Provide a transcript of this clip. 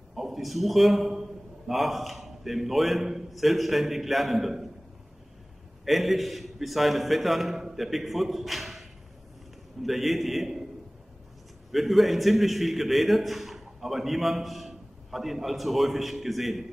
Auf die Suche nach dem neuen, selbstständig Lernenden. Ähnlich wie seine Vettern, der Bigfoot und der Yeti, wird über ihn ziemlich viel geredet, aber niemand hat ihn allzu häufig gesehen.